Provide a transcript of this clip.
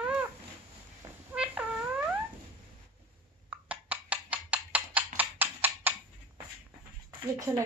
ये अच्छा।